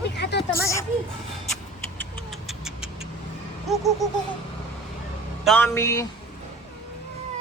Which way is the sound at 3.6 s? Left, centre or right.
Centre.